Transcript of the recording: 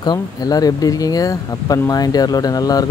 வணக்கம். எல்லோரும் எப்படி இருக்கீங்க? அப்பன் மாயண்டியார்களோட நல்லா.